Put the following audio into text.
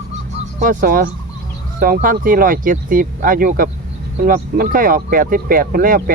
พ.ศ. 2470 อายุกับเพิ่นว่ามันเคยออก 88 เพิ่นเลยเอา